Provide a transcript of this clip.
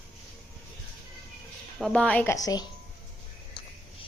Babae kasi.